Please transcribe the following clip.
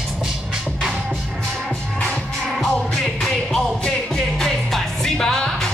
О, К, К, О, К, К, К, спасибо!